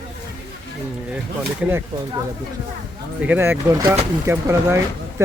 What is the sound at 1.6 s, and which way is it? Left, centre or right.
Speech, centre.